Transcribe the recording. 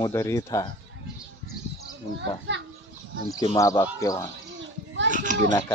उधर ही था उनका, उनके माँ बाप के वहाँ बिना।